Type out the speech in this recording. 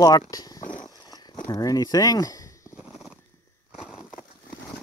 Blocked or anything.